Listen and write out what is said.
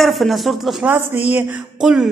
تعرف أن سورة الإخلاص اللي هي قل.